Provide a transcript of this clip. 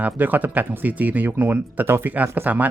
ครับด้วยข้อจำกัดของ CG ในยุคนู้น แต่ตัว Figuarts ก็สามารถ